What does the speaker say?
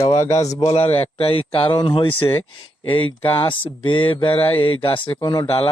গেওয়া গাছ বলার একটাই কারণ হইছে, এই গাছ বেয়ে বেড়ায়, এই গাছে কোনো ডালা।